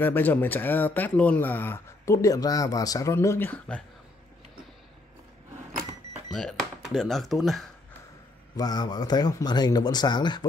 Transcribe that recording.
Bây giờ mình sẽ test luôn là tút điện ra và sẽ rót nước nhé. Đây. Đấy, điện đã tút này. Và bạn có thấy không, màn hình nó vẫn sáng này.